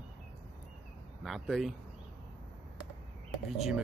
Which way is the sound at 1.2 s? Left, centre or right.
Centre.